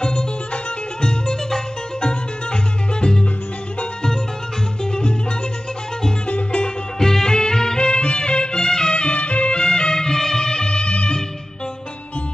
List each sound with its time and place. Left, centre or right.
0.0 s music: left
6.2 s music: left
7.0 s music: centre
7.2 s music: left
9.0 s music: left
9.6 s music: left